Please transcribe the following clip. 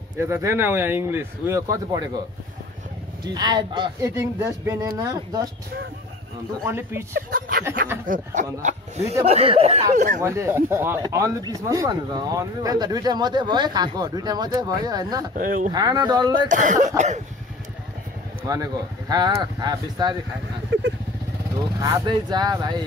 यता दिएन उहाँ इङ्ग्लिस, उयो कति पढेको? I eating this banana just to only piece. अन्त? दुइटा मात्रै खाएको मैले। अन्ली पिस मात्रै भन्यो त, अन्ली। त्यही त, दुइटा मात्रै भयो खाएको, दुइटा मात्रै भयो होइन। खाना डल्लै खा भनेको, खा खा, बिस्तारै खा, त्यो खाँदै जा भाइ।